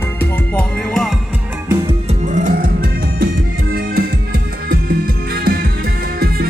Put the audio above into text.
บอกเลยว่า